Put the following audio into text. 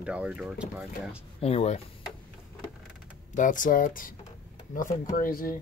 Dollar Dorks podcast. Anyway, that's that. Nothing crazy.